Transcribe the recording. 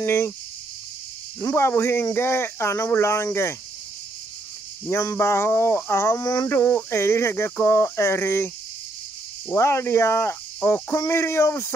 Mbwa buhinge ano bulange. Nyambaho aho omuntu eritegeko eri walya okumiri.